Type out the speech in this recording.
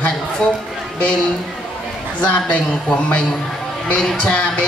Hạnh phúc bên gia đình của mình, bên cha bên.